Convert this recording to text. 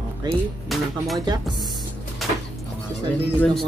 Okay, mga kamojax. Sasabihin ni When